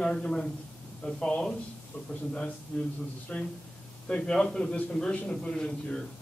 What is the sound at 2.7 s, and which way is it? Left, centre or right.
A man's voice, centre.